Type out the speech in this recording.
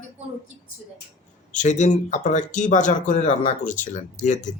কোনো কিচ্ছু দেয়। সেই দিন আপনারা কি বাজার করে রান্না করেছিলেন বিয়ের দিন?